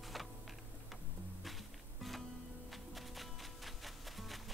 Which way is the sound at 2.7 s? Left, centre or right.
Centre.